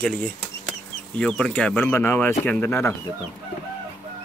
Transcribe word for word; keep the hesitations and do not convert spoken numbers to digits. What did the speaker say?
के लिए ये ओपन कैबिन बना हुआ है, इसके अंदर ना रख देता हूँ।